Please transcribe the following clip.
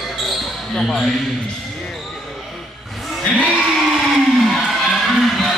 Hey!